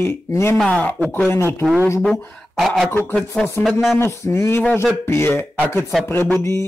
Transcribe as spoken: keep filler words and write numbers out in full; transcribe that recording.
Nemá ukojenú túžbu a ako keď sa smednému sníva, že pije, a keď sa prebudí,